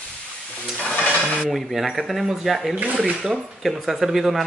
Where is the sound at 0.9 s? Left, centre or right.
Centre.